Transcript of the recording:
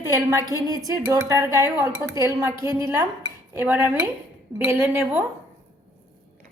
তেল মাখিয়ে নিয়েছি, ডোটার গায়েও অল্প তেল মাখিয়ে নিলাম। এবার আমি বেলে নেব।